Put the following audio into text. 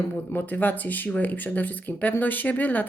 Motywację, siłę i przede wszystkim pewność siebie.